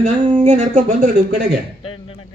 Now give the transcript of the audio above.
ಹಂಗೆ ನಡ್ಕೊಂಡ್ ಬಂದ್ರು ನಿಮ್ ಕಡೆಗೆ.